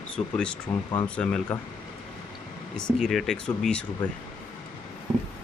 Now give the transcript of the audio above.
Super strong 500 ml का, इसकी rate 120 रुपये।